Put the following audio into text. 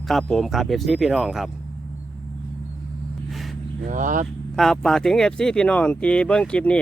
ครับผมครับ FC พี่น้องครับ ครับ ครับฝากถึง FC พี่น้องที่เบิ่งคลิปนี้